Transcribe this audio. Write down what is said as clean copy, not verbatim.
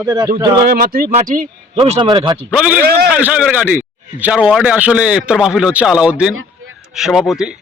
দুর্গার মাটি, মাটি রবি ইসলামের ঘাটি। রফিকুল ইসলাম খান সাহেবের ঘাটি। যার ওয়ার্ডে আসলে ইফতার মাহফিল হচ্ছে, আলাউদ্দিন সভাপতি।